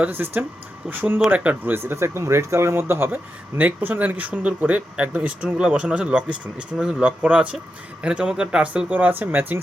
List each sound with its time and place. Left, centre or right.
0.0 s speech: right
1.8 s speech: right